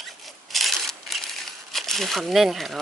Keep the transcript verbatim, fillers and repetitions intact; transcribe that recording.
มีความแน่นค่ะ